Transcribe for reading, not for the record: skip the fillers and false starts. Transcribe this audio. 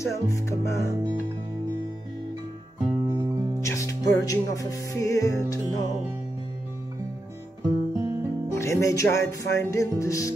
Self-command, just purging of a fear to know what image I'd find in this.